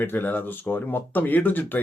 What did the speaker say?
Material ఎలా చూసుకోవాలి, మొత్తం A to Z.